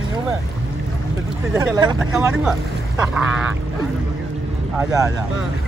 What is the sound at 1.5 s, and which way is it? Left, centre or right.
Speech, centre.